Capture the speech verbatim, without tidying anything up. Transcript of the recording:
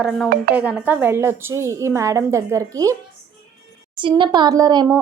ఎవరన్నా ఉంటే కనుక వెళ్ళొచ్చు ఈ మేడం దగ్గరికి. చిన్న పార్లర్ ఏమో.